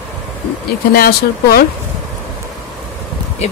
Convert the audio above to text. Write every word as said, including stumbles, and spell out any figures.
এখানে আসার পর।